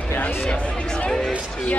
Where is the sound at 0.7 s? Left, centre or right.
Centre.